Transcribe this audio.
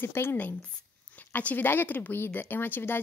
E pendentes. Atividade atribuída é uma atividade.